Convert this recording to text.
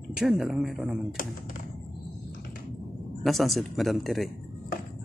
Diyan na lang, meron naman dyan. Nasaan si Madam Tere?